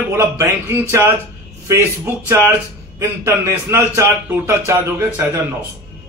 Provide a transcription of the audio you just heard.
बोला banking charge, Facebook charge, international charge, total charge हो गया 6,900।